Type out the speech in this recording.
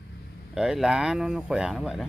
Đấy, lá nó khỏe nó vậy đấy.